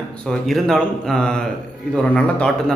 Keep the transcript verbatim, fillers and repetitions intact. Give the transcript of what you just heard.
So இருந்தாலும் இது ஒரு நல்ல தாட்டுன்னு தான்.